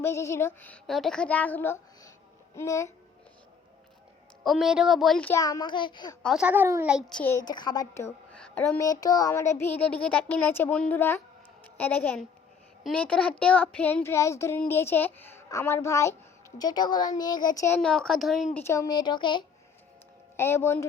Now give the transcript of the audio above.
বেঁচেছিল, ওটা খেতে আসলো নে। ও মেয়েটাকে বলছে আমাকে অসাধারণ লাগছে এটা খাবারটা। আর ও মেয়েটাও আমাদের ভিডিও দিকে তাকিয়ে আছে বন্ধুরা। এ দেখেন মেয়েটার হাতেও ফ্রেঞ্চ ফ্রাইস ধরে দিয়েছে আমার ভাই, যতগুলো নিয়ে গেছে নৌকা ধরে দিয়েছে ও মেয়েটাকে। এই বন্ধু।